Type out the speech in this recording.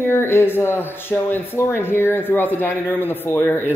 Here is showing flooring here and throughout the dining room and the foyer is